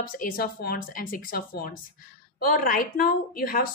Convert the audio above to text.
Ace of Wands and Six of Wands. Right now you have